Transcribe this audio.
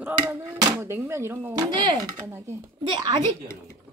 그러면은 뭐 냉면 이런 거 먹으면 간단하게. 근데 아직.